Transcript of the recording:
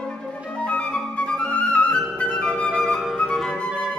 (no speech)